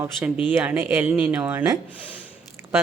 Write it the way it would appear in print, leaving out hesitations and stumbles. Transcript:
Option B ആണ്, El Nino ആണ്.